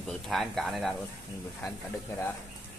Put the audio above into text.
Vớt hai con cá này ra luôn, mình vớt hai con cá đực này ra.